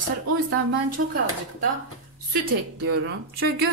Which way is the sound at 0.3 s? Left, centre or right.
Right.